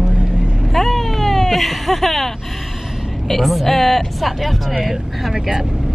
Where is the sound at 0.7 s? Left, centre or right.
Centre.